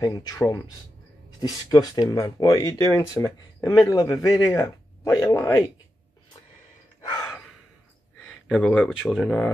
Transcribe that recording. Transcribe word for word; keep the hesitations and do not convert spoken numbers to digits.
Trumps. It's disgusting, man. What are you doing to me? In the middle of a video. What you like? Never worked with children or